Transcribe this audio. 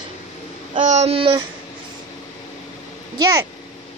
Yeah.